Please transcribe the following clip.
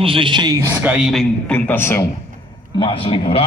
Nos deixeis cair em tentação, mas livrai.